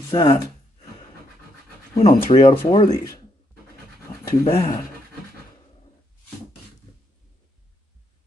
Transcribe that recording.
That went on 3 out of 4 of these. Not too bad.